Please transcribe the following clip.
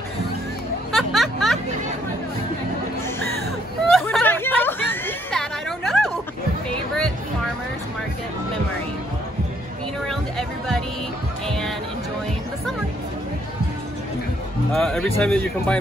What about you? I can't beat that. I don't know. Favorite farmer's market memory? Being around everybody and enjoying the summer. Every time that you combine